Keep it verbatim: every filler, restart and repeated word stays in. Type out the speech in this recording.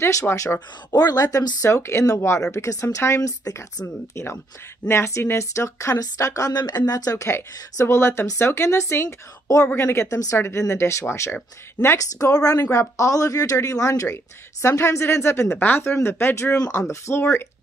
dishwasher or let them soak in the water because sometimes they got some, you know, nastiness still kind of stuck on them, and that's okay. So we'll let them soak in the sink, or we're gonna get them started in the dishwasher. Next, go around and grab all of your dirty laundry. Sometimes it ends up in the bathroom, the bedroom, on the floor.